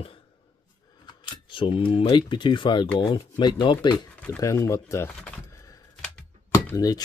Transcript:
So might be too far gone, might not be, depending what the nature.